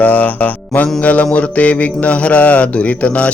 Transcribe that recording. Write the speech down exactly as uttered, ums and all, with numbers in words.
मंगलमूर्ते विघ्नहरा दुरितनाश.